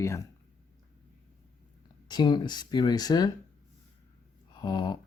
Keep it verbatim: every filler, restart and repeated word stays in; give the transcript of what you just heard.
위한 team spirit을 어,